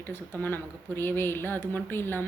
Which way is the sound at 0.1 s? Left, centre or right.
Left.